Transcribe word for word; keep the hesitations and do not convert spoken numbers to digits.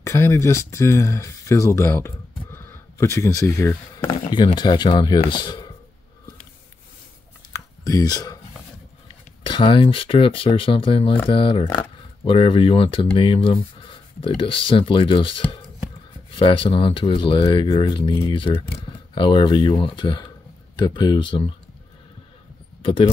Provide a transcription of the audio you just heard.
Kind of just uh, fizzled out. But you can see here, you can attach on his these time strips or something like that, or whatever you want to name them. They just simply just fasten onto his leg or his knees or however you want to, to pose them. But they don't.